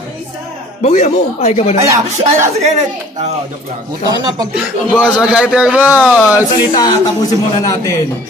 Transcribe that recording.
Bawian mo. Ay ka ba na? Ay na, si Kenneth! Oo, joke lang. Puta na, pag Boss, mag-hyper, boss! Salita, tapusin muna natin.